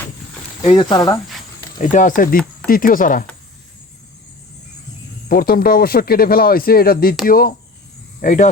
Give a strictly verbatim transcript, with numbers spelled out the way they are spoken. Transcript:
এই যে চারাটা, এটা আছে তৃতীয় চারা। প্রথমটা অবশ্য কেটে ফেলা হয়েছে, এটা দ্বিতীয়, এটা।